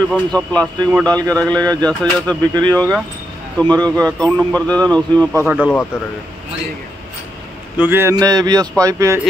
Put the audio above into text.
हम सब प्लास्टिक में डाल के रख लेगा, जैसे जैसे बिक्री होगा तो मेरे को कोई अकाउंट नंबर दे देना, उसी में पैसा डलवाते रहे। क्योंकि इनने ABS pipe.